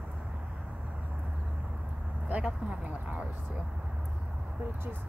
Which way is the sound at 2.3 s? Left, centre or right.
Right.